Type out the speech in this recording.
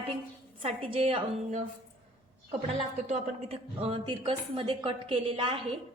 साठी जे कपडा लागतो तो आपण इथे तिरकसमध्ये कट केलेला आहे.